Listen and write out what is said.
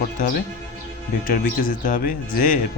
করতে হবে, ভেক্টর বিতে যেতে হবে, যে এরপর।